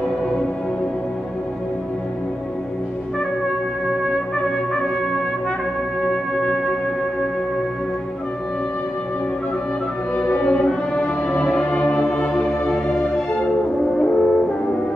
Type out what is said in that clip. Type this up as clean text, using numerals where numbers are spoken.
(no speech)